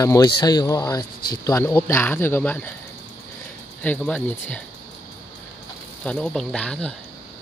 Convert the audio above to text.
Mới xây họ chỉ toàn ốp đá thôi các bạn. Đây các bạn nhìn xem, toàn ốp bằng đá thôi.